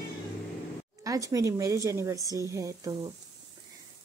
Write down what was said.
आज मेरी marriage anniversary है, तो।